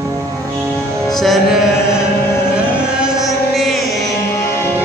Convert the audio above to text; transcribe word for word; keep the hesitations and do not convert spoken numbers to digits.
Saranya.